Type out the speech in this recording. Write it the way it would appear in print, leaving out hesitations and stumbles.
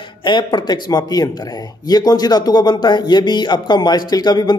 अप्रत्यक्ष मापी यंत्र है। ये कौन सी धातु का बनता है? ये भी आपका माइल्ड स्टील का भी बनता।